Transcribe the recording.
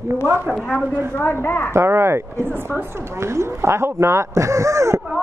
You're welcome. Have a good drive back. All right. Is it supposed to rain? I hope not.